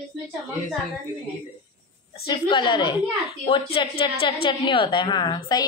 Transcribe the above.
इसमें चमक ज्यादा नहीं है। सिर्फ कलर है वो, चट चट चट चट नहीं होता है। हाँ, सही।